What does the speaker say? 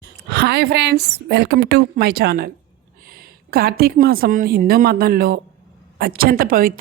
Hi friends, welcome to my channel. Karthika మాసం హిందూ మతంలో అత్యంత పవిత్ర.